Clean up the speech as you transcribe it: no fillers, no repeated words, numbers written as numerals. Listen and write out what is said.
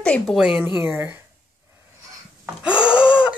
Birthday boy in here.